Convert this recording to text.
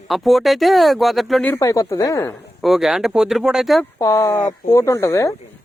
ఆ పోటు అయితే గోదావరిలో నీరు పైకి వస్తుంది. ఓకే, అంటే పొద్దున పూట అయితే పోటు ఉంటుంది.